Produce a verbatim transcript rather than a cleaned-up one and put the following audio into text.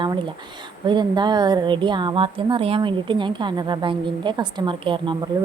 ആവണില്ല. അപ്പോൾ ഇതെന്താ റെഡി ആവാത്തതെന്ന് അറിയാൻ വേണ്ടിയിട്ട് ഞാൻ കാനറ ബാങ്കിന്റെ കസ്റ്റമർ കെയർ നമ്പറിൽ.